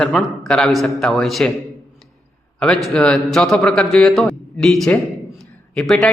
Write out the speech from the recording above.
પણ કરાવી શકતા હોય છે. હવે ચોથો પ્રકાર જોઈએ તો ડી છે. હિપેટાઇટિસ.